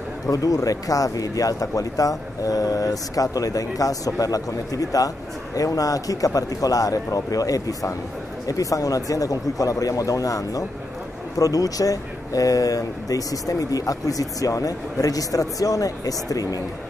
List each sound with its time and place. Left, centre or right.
0.3 s speech: left